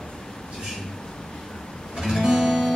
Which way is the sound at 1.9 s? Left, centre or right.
Centre.